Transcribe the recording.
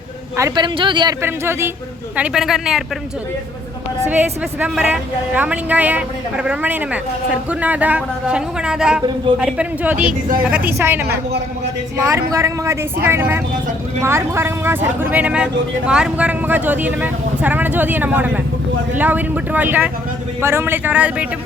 அருட்பெரும் ஜோதி, அருட்பெரும் ஜோதி, தனிப்பெருங்கருணை அருட்பெரும் ஜோதி. சிவே சிவ சிதம்பர ராமலிங்காய பரபிரம்மணே நம. சர்க்குருநாதா சண்முகநாதா அருட்பெரும் ஜோதி அகத்தீசாய நம. மாறுமுகாரங்க மகா தேசிகாய நம. மாறுமுகாரங்க மகா சர்க்குருவே நம. மாறுமுகாரங்க மகா ஜோதிய நம. சரவண ஜோதிய நமோ நம. எல்லா உயிரும் பெற்று வாழ்க. பருவமழை தவறாது போயிட்டும்.